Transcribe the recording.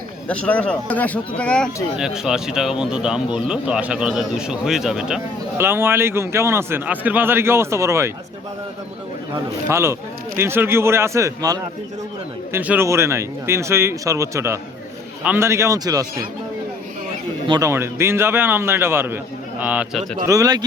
150 টাকা, 170 টাকা। 180 টাকা পর্যন্ত দাম বললো, তো আশা করা যায় 200 হয়ে যাবে এটা। আসসালামু আলাইকুম, কেমন আছেন? আজকের বাজারে কি অবস্থা বড় ভাই? ভালো। 300-র কি উপরে আছে মাল? 300-র উপরে নাই, 300ই সর্বোচ্চটা। আমদানি কেমন ছিল আজকে? মোটামুটি। দিন যাবে আর আমদানিটা বাড়বে। আচ্ছা আচ্ছা। রবি ভাই।